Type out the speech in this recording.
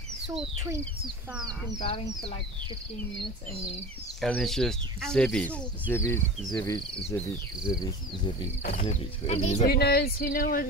Saw 25. Been driving for like 15 minutes only. And it's just zibbies, zibbies, zibbies, zibbies, zibbies, zibbies, zibbies. Wherever you look. Who knows? Who knows?